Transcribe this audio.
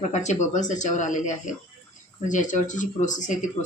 प्रकारचे बबल्स याच्यावर आलेले आहेत. म्हणजे याच्यावरची जी प्रोसेस आहे ती प्रोसेस.